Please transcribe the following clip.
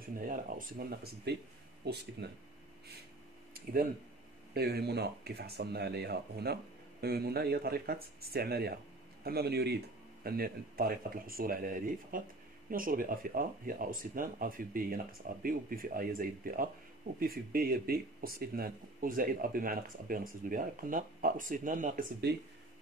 في النهاية على A أس 2 ناقص B أس 2. إذا لا يهمنا كيف حصلنا عليها هنا، ما يهمنا هي طريقة استعمالها. أما من يريد أن طريقة الحصول على هذه فقط ينشر ب A في A هي A أس 2، A في B هي ناقص AB، و B في A هي زائد BA، و B في B هي B أس 2، وزائد AB مع ناقص AB نختزل بها، يبقى لنا A أس 2 ناقص B.